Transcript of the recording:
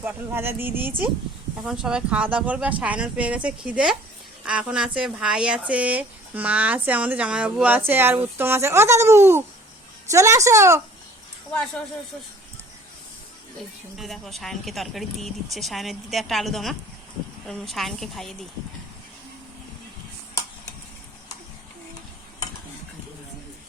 পটল ভাজা দিয়ে দিয়েছি, এখন সবাই খাওয়া দাওয়া করবে। আর সায়নের পেয়ে গেছে খিদে। আর এখন আছে ভাই আছে, মা আছে, আমাদের জামাইবাবু আছে, আর উত্তম আছে। ও দাদাবু চলে আসো। দেখো সায়নকে তরকারি দিয়ে দিচ্ছে। সায়নের দিতে একটা আলু দমা, সায়নকে খাইয়ে দিই।